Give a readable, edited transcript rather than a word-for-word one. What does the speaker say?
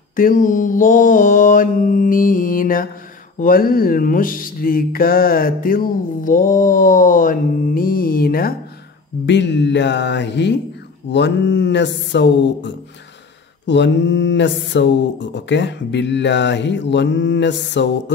الظانين والمشركات الظانين بالله ظن السوء ظن السوء. ഓക്കെ, ബില്ലാഹി ظن السوء.